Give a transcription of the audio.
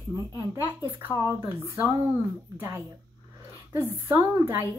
And that is called the Zone Diet. The Zone Diet.